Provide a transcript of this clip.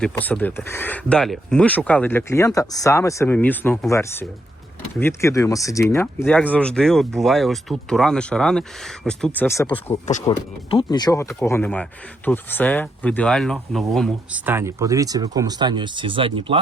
Посадити. Далі ми шукали для клієнта саме семимісну версію. Відкидуємо сидіння, як завжди, от буває ось тут турани, шарани, ось тут це все пошкоджено. Тут нічого такого немає. Тут все в ідеально новому стані. Подивіться, в якому стані ось ці задні пластики.